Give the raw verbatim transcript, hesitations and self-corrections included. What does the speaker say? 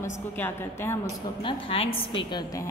उसको क्या करते हैं, हम उसको अपना thanks पे करते हैं।